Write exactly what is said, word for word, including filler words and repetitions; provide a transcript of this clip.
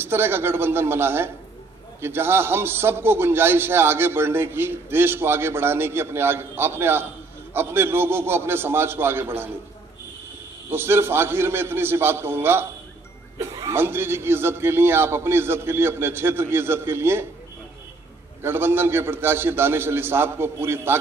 इस तरह का गठबंधन बना है कि जहां हम सबको गुंजाइश है आगे बढ़ने की, देश को आगे बढ़ाने की, अपने आगे, अपने अपने लोगों को, अपने समाज को आगे बढ़ाने की। तो सिर्फ आखिर में इतनी सी बात कहूंगा, मंत्री जी की इज्जत के लिए, आप अपनी इज्जत के लिए, अपने क्षेत्र की इज्जत के लिए गठबंधन के प्रत्याशी दानिश अली साहब को पूरी ताकत।